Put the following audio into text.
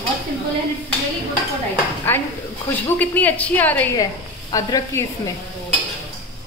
बहुत सिंपल है, it's really good for diet. And खुशबू कितनी अच्छी आ रही है अदरक की इसमें।